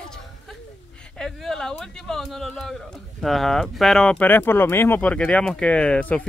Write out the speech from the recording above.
He sido la última o no lo logro. Ajá, pero es por lo mismo, porque digamos que Sofía.